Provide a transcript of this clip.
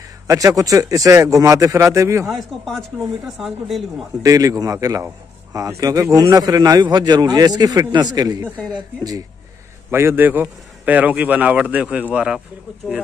अच्छा, कुछ इसे घुमाते फिराते भी हो? हाँ, इसको 5 किलोमीटर सांझ को डेली घुमाते। डेली घुमा के लाओ। हाँ, क्योंकि घूमना फिरना भी बहुत जरूरी है इसकी फिटनेस के लिए। सही रहती है। जी भाइयों देखो पैरों की बनावट देखो एक बार आप। ये।